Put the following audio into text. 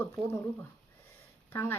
ดโพสต์มึงรู้ป่ะ ทั้ง